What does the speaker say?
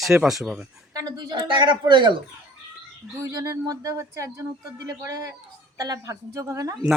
সে 500 পাবে। কেন দুইজনের? টাকাটা পড়ে গেল। দুইজনের মধ্যে হচ্ছে একজন উত্তর দিলে পরে তাহলে ভাগযোগ হবে না? না।